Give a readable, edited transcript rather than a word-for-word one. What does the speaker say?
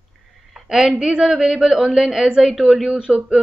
And these are available online, as I told you. So